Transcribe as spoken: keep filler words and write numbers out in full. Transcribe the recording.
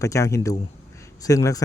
พเจ้าฮินดู ซึ่งลักษ